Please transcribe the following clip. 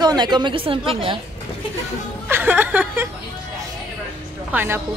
Ikaw na, ikaw may gusto ng pinya. Pineapple.